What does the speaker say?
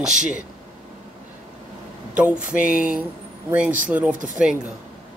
Shit. Dope fiend, ring slid off the finger.